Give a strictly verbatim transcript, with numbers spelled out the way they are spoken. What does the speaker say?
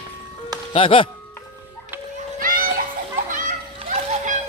来，快。